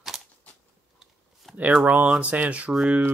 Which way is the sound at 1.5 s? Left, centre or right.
Right.